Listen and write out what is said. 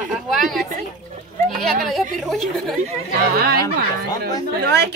A Juan así. Y ella que le dio pirruña. Ay, Juan. No, es que